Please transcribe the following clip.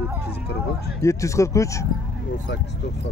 743 743 18 90.